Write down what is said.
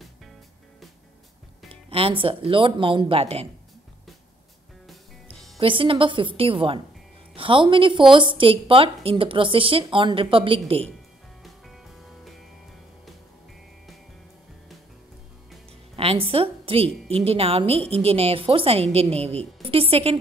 Answer, Lord Mountbatten. Question number 51. How many forces take part in the procession on Republic Day? Answer 3. Indian Army, Indian Air Force and Indian Navy. 52nd.